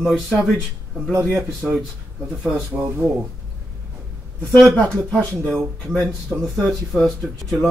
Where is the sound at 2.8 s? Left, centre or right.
Centre.